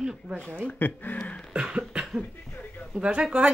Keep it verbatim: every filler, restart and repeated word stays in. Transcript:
Uważaj. Uważaj, kochani.